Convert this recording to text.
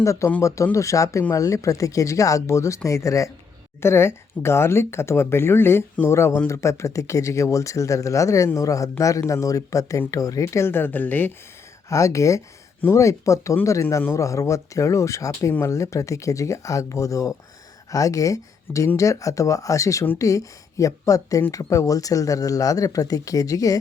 91 shopping ಮಾಲಲ್ಲಿ ಪ್ರತಿ ಕೆಜಿಗೆ ಆಗ್ಬೋದು ಸ್ನೇಹಿತರೆ. ಗಾರ್ಲಿಕ್ ಅಥವಾ ಬೆಳ್ಳುಳ್ಳಿ 101 ರೂಪಾಯಿ ಪ್ರತಿ ಕೆಜಿಗೆ ಹೋಲ್ಸೇಲ್ ದರದಲ್ಲಾದರೆ 116ರಿಂದ 128 ರಿಟೇಲ್ ದರದಲ್ಲಿ, ಹಾಗೆ 121ರಿಂದ 167 ಶಾಪಿಂಗ್ ಮಾಲಲ್ಲಿ ಪ್ರತಿ ಕೆಜಿಗೆ ಆಗ್ಬೋದು. ಹಾಗೆ ಜಿಂಜರ್ ಅಥವಾ ಹಸಿ ಶುಂಠಿ 78 ರೂಪಾಯಿ ಹೋಲ್ಸೇಲ್ ದರದಲ್ಲಾದರೆ ಪ್ರತಿ ಕೆಜಿಗೆ.